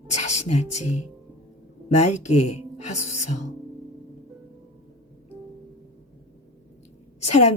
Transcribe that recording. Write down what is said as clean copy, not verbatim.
자신하지 말게 하소서. 사람.